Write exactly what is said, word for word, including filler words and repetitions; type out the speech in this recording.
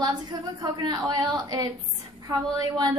Love to cook with coconut oil. It's probably one of